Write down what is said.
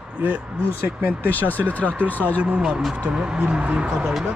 Ve bu segmentte şaseli traktörü sadece bu var muhtemelen bildiğim kadarıyla.